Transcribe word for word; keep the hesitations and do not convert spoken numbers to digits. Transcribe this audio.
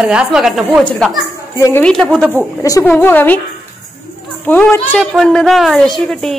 Asthma கட்டின பூ வச்சிருக்கா. இது எங்க வீட்டுல பூத்த பூ. ரஷி பூ பூ காமி பூ வச்ச பொண்ணுதான் ரஷி குட்டி.